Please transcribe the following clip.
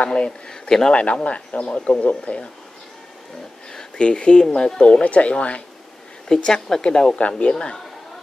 Tăng lên thì nó lại đóng lại, có mỗi công dụng thế không? Thì khi mà tủ nó chạy hoài thì chắc là cái đầu cảm biến này.